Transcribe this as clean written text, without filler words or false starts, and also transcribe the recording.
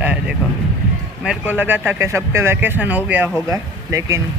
है। देखो मेरे को लगा था कि सबके वैकेशन हो गया होगा, लेकिन।